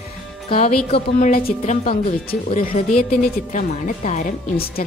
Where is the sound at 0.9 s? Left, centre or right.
Left.